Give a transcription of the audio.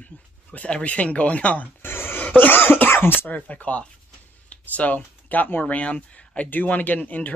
With everything going on. I'm sorry if I cough. So, got more RAM. I do want to get an